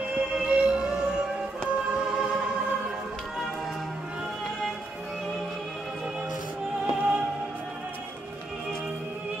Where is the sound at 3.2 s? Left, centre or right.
Centre.